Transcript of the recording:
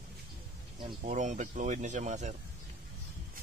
Yan, purong brake fluid na siya mga sir.